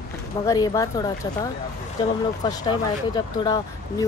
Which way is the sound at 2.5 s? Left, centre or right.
Centre.